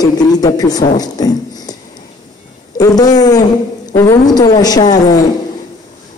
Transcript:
Che grida più forte. Ho voluto lasciare.